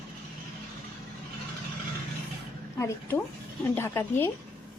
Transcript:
আর একটু ঢাকা দিয়ে।